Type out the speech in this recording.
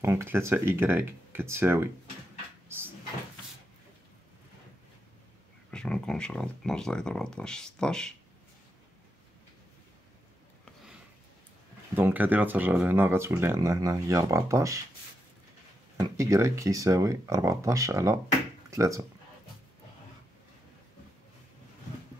Donc 3 y كتساوي، باش ما نكونش غلط، 12 زائد 14 16. Donc هادي غترجع لهنا، غتولي عندنا هنا هي 14، يعني y كيساوي 14 على 3.